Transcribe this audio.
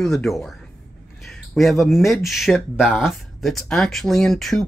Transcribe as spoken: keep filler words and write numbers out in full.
The door. We have a midship bath that's actually in two